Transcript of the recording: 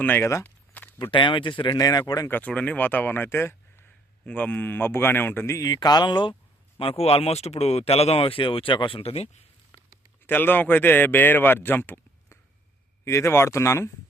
ఉన్నాయి కదా. ఇప్పుడు టైం వచ్చేసి 2 అయినా కూడా ఇంకా చూడండి వాతావరణం అయితే ఇంకా మబ్బుగానే ఉంటుంది. ఈ కాలంలో మనకు ఆల్మోస్ట్ ఇప్పుడు తెల్లదోమ వచ్చే అవకాశం ఉంటుంది. తెల్లదోమకు అయితే బేయర్ వారి జంప్ ఇదైతే వాడుతున్నాను.